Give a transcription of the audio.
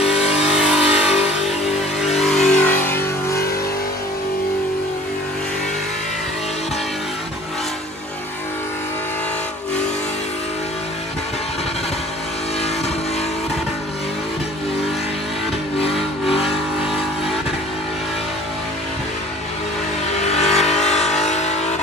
(no speech)